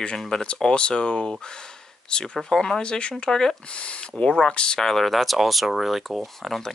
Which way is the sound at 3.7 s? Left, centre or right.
Left.